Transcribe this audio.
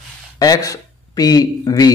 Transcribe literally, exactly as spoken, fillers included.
X P V.